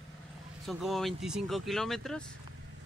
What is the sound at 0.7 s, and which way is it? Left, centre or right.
Speech, centre.